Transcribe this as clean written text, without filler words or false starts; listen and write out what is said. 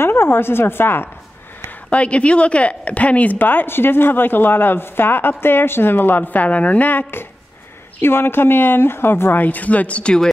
None of our horses are fat. Like, if you look at Penny's butt, she doesn't have like a lot of fat up there. She doesn't have a lot of fat on her neck. You want to come in? All right, let's do it.